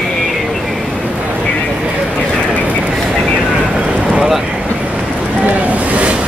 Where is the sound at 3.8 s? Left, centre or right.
Right.